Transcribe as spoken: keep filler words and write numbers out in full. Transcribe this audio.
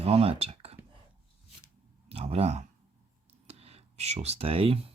Dzwoneczek. Dobra. W szóstej.